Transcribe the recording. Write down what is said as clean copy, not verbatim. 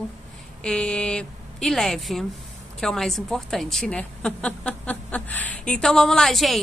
E leve, que é o mais importante, né? Então vamos lá, gente.